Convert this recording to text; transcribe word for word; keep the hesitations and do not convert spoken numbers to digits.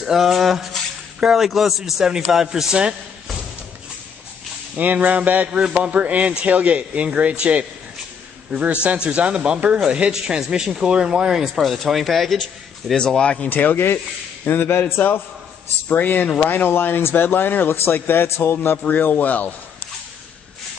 Uh, probably closer to seventy-five percent. And round back, rear bumper and tailgate in great shape. Reverse sensors on the bumper, a hitch, transmission cooler, and wiring is part of the towing package. It is a locking tailgate. And then the bed itself, spray in Rhino Linings bed liner. Looks like that's holding up real well.